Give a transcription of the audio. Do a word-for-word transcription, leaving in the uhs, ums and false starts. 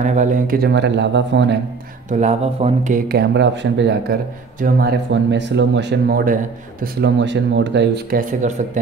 आने वाले हैं कि जो हमारा लावा फ़ोन है, तो लावा फ़ोन के कैमरा ऑप्शन पे जाकर जो हमारे फ़ोन में slow motion mode है, तो slow motion mode का यूज़ कैसे कर सकते हैं।